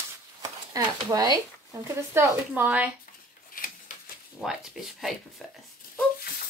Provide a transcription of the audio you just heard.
out the way. I'm going to start with my white bit of paper first. Oh.